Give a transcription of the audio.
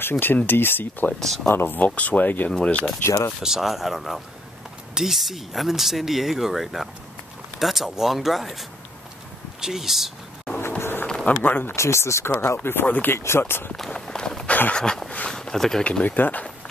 Washington, D.C. plates on a Volkswagen, what is that, Jetta, Passat? I don't know. D.C., I'm in San Diego right now. That's a long drive. Jeez. I'm running to chase this car out before the gate shuts. I think I can make that.